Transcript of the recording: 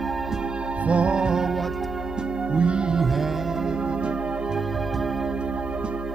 For what we have.